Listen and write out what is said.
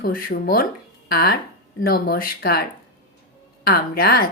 সুমন আর নমস্কার। আমরা।